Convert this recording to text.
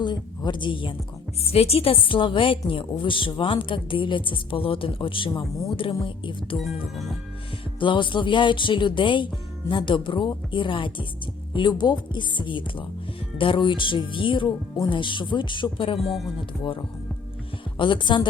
Гордієнко. Святі та славетні у вишиванках дивляться з полотен очима мудрими і вдумливими, благословляючи людей на добро і радість, любов і світло, даруючи віру у найшвидшу перемогу над ворогом. Олександр.